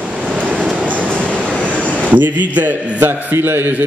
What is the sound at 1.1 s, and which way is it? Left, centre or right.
Train, centre.